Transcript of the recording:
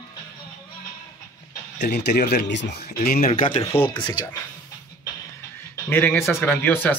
El interior del mismo, el inner gutter hole que se llama. Miren esas grandiosas.